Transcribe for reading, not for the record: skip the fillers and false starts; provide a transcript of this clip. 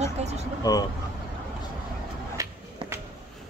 어.